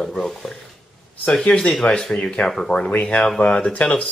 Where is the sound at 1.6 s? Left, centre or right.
Centre; by 4.1 s left.